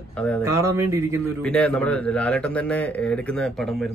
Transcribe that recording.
കാണാൻ വേണ്ടി ഇരിക്കുന്ന ഒരു. പിന്നെ നമ്മുടെ ലാലേട്ടൻ തന്നെ എടുക്കുന്ന പടം.